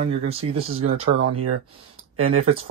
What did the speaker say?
You're going to see this is going to turn on here. And if it's